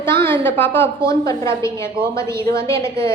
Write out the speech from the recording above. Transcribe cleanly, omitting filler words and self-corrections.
தான் இந்த பாப்பா ஃபோன் பண்ணுற அப்படிங்க கோமதி. இது வந்து எனக்கு.